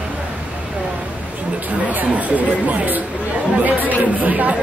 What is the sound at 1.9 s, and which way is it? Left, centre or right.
Speech, right.